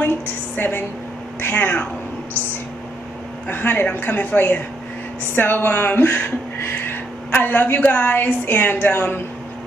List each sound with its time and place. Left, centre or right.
0.6 s a woman's voice: left
3.4 s a woman's voice: left